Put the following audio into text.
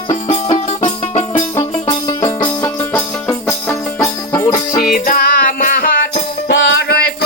মুর্শিদ আমার বড়।